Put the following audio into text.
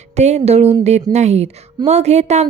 ते दळून देत नाहीत. मग हे तांदूळ.